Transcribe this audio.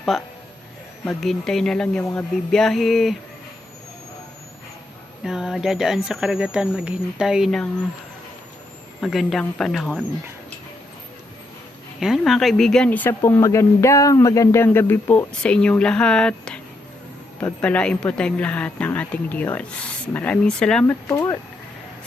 Maghintay na lang yung mga bibiyahe na dadaan sa karagatan, maghintay ng magandang panahon. Yan mga kaibigan, isa pong magandang magandang gabi po sa inyong lahat. Pagpalain po tayong lahat ng ating Diyos. Maraming salamat po.